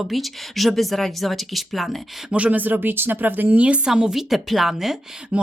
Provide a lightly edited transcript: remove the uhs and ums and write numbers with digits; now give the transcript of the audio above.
Żeby zrealizować jakieś plany. Możemy zrobić naprawdę niesamowite plany.